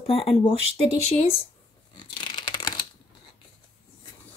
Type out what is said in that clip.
And wash the dishes.